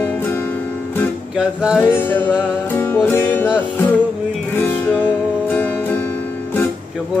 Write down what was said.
Κι αν θα ήθελα πολύ να σου μιλήσω, πιο πολύ.